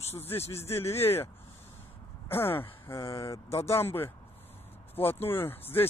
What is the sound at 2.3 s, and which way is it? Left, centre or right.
Speech, centre.